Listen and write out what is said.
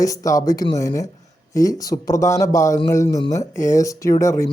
സ്ഥാപിക്കുന്നതിന് ഈ സുപ്രധാന ഭാഗങ്ങളിൽ നിന്ന് ASTയുടെ.